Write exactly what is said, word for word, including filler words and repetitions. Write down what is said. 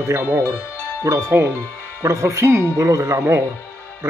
De amor, corazón, corazón símbolo del amor.